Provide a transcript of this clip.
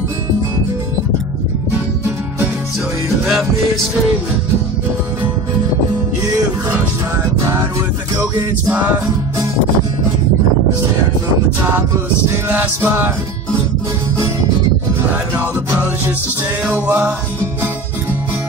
So you left me screaming. You crushed my pride with a cocaine smile. Staring from the top of the stained glass spire, inviting all the brothers just to stay a while.